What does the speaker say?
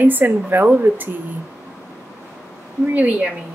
Nice and velvety. Really yummy.